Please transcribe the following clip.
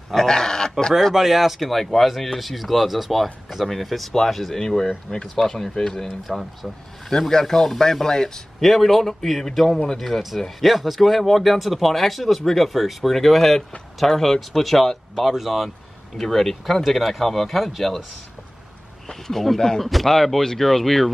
I don't know. But for everybody asking, like, why doesn't he just use gloves? That's why. Because, I mean, if it splashes anywhere, I mean, it can splash on your face at any time. So then we got to call the bambulance. Yeah, we don't want to do that today. Yeah, let's go ahead and walk down to the pond. Actually, let's rig up first. We're going to go ahead, tire hook, split shot, bobbers on, and get ready. I'm kind of digging that combo. I'm kind of jealous. It's going down. All right, boys and girls, we are